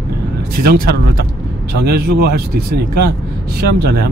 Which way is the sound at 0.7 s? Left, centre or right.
Right.